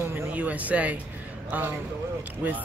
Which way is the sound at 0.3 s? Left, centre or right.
Centre.